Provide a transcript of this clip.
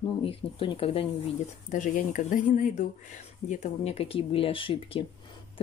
Но их никто никогда не увидит. Даже я никогда не найду, где там у меня какие были ошибки.